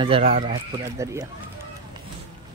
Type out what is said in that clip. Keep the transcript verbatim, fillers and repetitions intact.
नजर आ रहा है पूरा दरिया।